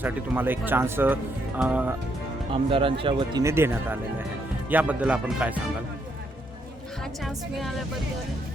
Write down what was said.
साठी तुम्हाला एक चान्स आमदारांच्या वतीने देण्यात आलेला आहे, याबद्दल आपण काय सांगाल? हा चान्स मिळाल्याबद्दल.